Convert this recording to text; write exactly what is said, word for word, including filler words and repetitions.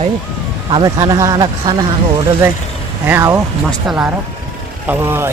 है। हामी खाना खाना खाना खाएको होटल चाहिँ यहाँ हो, मस्त लाएर। अब।